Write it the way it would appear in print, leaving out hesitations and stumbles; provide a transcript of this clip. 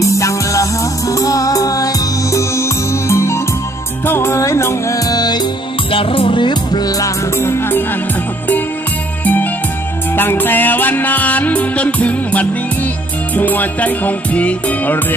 จังเลย เขาเอ๋ยน้องเอ๋ยจะรู้หรือเปล่า ตั้งแต่วันนั้นจนถึงบัดนี้หัวใจของพี่เรีย